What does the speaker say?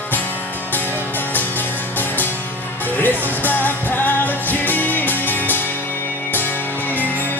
This is my apology.